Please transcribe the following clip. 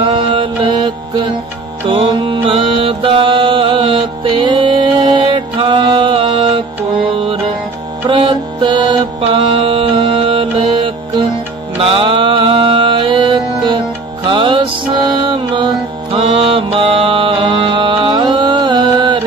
मालक तुम दाते ठाकुर प्रतिपालक नायक खसम हमारे।